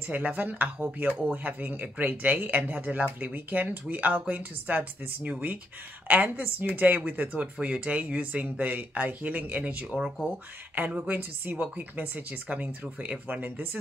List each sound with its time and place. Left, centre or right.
0.1 s speech: right